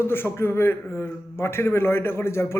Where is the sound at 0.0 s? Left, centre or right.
Left.